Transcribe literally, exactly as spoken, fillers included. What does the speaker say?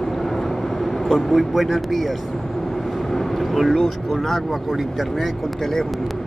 Con muy buenas vías, con luz, con agua, con internet, con teléfono.